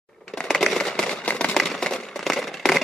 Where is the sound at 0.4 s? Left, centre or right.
Centre.